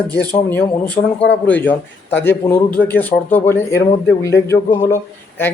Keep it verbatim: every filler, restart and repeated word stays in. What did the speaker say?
যেসব নিয়ম অনুসরণ করা প্রয়োজন তাদের পুনরুদ্রেকের শর্ত বলে। এর মধ্যে উল্লেখযোগ্য হলো এক।